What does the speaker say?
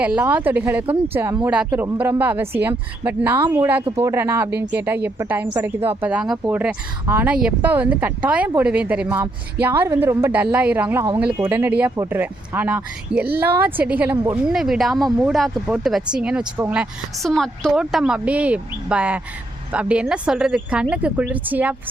எல்லா தொடிகளுக்கும் மூடாக்கு ரொம்ப ரொம்ப அவசியம். பட் நான் மூடாக்கு போடுறேனா அப்படின்னு கேட்டால் எப்போ டைம் கிடைக்குதோ அப்போ தாங்க போடுறேன். ஆனால் எப்போ வந்து கட்டாயம் போடுவேன் தெரியுமா? யார் வந்து ரொம்ப டல்லாயிடுறாங்களோ அவங்களுக்கு உடனடியாக போட்டுருவேன். ஆனால் எல்லா செடிகளும் ஒன்று விடாமல் மூடாக்கு போட்டு வச்சிங்கன்னு வச்சுக்கோங்களேன், சும்மா தோட்டம் அப்படியே அப்படி என்ன சொல்கிறது, கண்ணுக்கு குளிர்ச்சியாக.